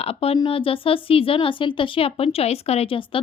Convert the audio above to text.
आपण जसं सीझन असेल तसे आपण चॉईस करायचे असतात.